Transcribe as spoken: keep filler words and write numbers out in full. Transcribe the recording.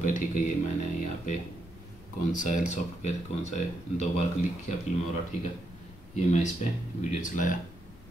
ठीक है, ये मैंने यहाँ पे कौन सा है सॉफ्टवेयर कौन सा है, दो बार क्लिक किया फिल्मोरा, ठीक है। ये मैं इस पर वीडियो चलाया।